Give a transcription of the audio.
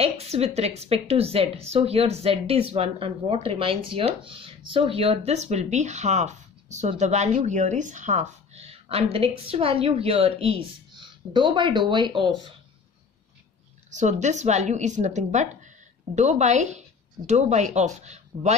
X with respect to z. So here z is 1, and what remains here? So here this will be half. So the value here is half. And the next value here is dou by dou y of. So this value is nothing but dou by dou y of y.